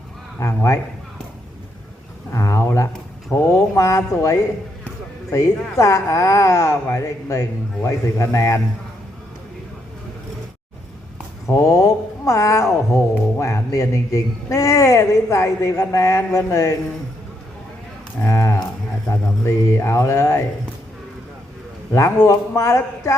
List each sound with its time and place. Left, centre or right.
0.3 s a man's voice: left
2.3 s a man's voice: left
11.4 s a man's voice: left
18.2 s a man's voice: left
21.9 s a man's voice: left